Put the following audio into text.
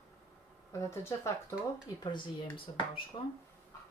Dhe të gjitha këto i përziejmë së bashku.